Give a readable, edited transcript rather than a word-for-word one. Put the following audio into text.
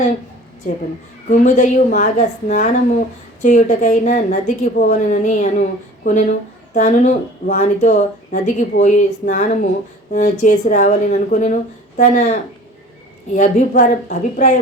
చెప్పను. కుముదయు మాఘ స్నానము చేయుటకైనా నదికి పోవలెనని అను కొనెను. తనును వానితో నదికి పోయి స్నానము చేసి రావాలని అనుకొనెను. తన అభిప్రాయం.